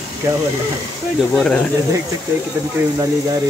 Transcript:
क्या बोला? जो बोल रहा है। ये देख सकते हैं कितनी क्रीम डाली जा रही।